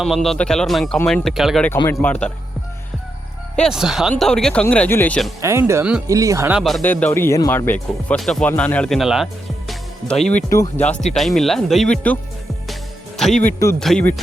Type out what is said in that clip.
ಬಂದು ಅಂತ ಕೆಲವರು ನಂಗೆ ಕಮೆಂಟ್ ಕೆಳಗಡೆ ಕಮೆಂಟ್ ಮಾಡ್ತಾರೆ. ಎಸ್, ಅಂಥವ್ರಿಗೆ ಕಂಗ್ರ್ಯಾಚುಲೇಷನ್. ಆ್ಯಂಡ್ ಇಲ್ಲಿ ಹಣ ಬರದೇ ಇದ್ದವ್ರಿಗೆ ಏನು ಮಾಡಬೇಕು? First of all ನಾನು ಹೇಳ್ತೀನಲ್ಲ, ದಯವಿಟ್ಟು, ಜಾಸ್ತಿ ಟೈಮ್ ಇಲ್ಲ, ದಯವಿಟ್ಟು ದಯವಿಟ್ಟು ದಯವಿಟ್ಟು.